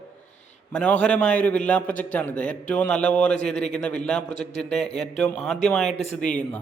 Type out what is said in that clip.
മനോഹരമായൊരു വില്ല പ്രൊജക്റ്റാണിത്. ഏറ്റവും നല്ലപോലെ ചെയ്തിരിക്കുന്ന വില്ല പ്രൊജക്റ്റിന്റെ ഏറ്റവും ആദ്യമായിട്ട് സ്ഥിതി ചെയ്യുന്ന.